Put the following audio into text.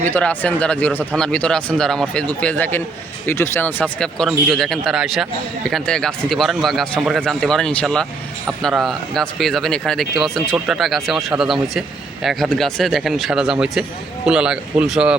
ভিতরে আছেন, যারা জিরোসা থানার ভিতরে আছেন, যারা আমার ফেসবুক পেজ দেখেন, YouTube channel subscribe করেন, ভিডিও দেখেন, তারা আইসা এখান থেকে গাছ নিতে পারেন বা গাছ সম্পর্কে জানতে পারেন। ইনশাল্লাহ আপনারা গাছ পেয়ে যাবেন। এখানে দেখতে পাচ্ছেন ছোট্ট একটা গাছে আমার সাদা জাম হয়েছে, এক হাত গাছে দেখেন সাদা জাম হয়েছে, ফুল।